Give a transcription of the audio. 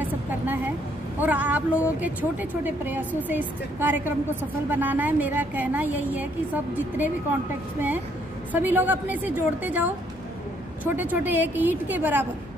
सब करना है और आप लोगों के छोटे छोटे प्रयासों से इस कार्यक्रम को सफल बनाना है। मेरा कहना यही है कि सब जितने भी कॉन्टेक्ट में हैं सभी लोग अपने से जोड़ते जाओ, छोटे छोटे एक ईंट के बराबर।